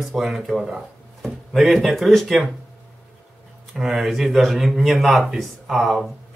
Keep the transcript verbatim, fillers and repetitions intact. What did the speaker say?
с половиной килограмм. На верхней крышке, э, здесь даже не, не надпись, а